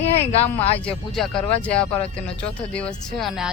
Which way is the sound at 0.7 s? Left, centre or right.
Centre.